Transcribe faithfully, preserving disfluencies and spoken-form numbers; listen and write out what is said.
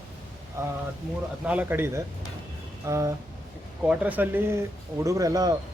ಹದಿಮೂರು ಹದಿನಾಲ್ಕು ಅಡಿ ಇದೆ. ಕ್ವಾರ್ಟರ್ಸಲ್ಲಿ ಹುಡುಗರೆಲ್ಲ.